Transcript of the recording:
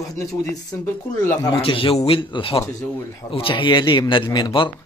واحد النتوه ديال السنبل كل قرعه. متجول الحر. متجول الحر. وتحية ليه من هذا المنبر.